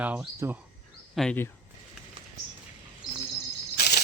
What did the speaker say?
આ વસ્તુ આવી રહ્યું.